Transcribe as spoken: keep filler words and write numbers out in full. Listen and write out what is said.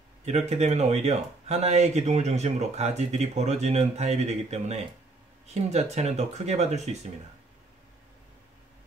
이렇게 되면 오히려 하나의 기둥을 중심으로 가지들이 벌어지는 타입이 되기 때문에 힘 자체는 더 크게 받을 수 있습니다.